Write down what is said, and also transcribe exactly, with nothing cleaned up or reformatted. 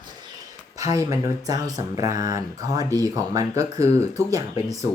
ไพ่มนุษย์เจ้าสำราญ ข้อดีของมันก็คือทุกอย่างเป็นศูนย์